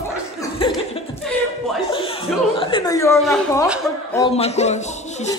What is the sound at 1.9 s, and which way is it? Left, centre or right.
Music, centre.